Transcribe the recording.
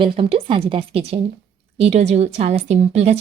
Welcome to Sajida's kitchen. ఈరోజు చాలా సింపుల్గా